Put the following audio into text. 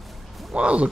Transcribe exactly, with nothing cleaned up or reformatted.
Well, that was a